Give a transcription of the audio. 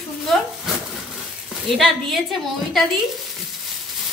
সুন্দর। এটা দিয়েছে মৌমিতা দি।